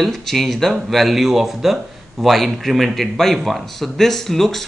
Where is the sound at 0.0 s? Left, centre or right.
Centre.